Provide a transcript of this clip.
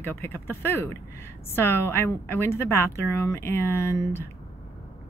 Go pick up the food. So I went to the bathroom and